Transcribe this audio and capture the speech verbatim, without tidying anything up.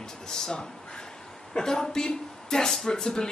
Into the sun. They'll be desperate to believe.